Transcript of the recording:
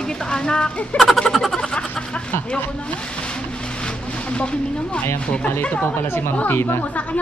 Kita anak. Ayoko na nga. Ang bango hininga mo. Ayan po, bali ito po pala si Ma'am Tina. Sa kanya.